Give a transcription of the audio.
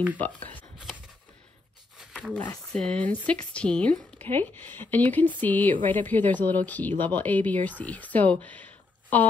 Book. Lesson 16, okay? And you can see right up here there's a little key, level A, B, or C. So all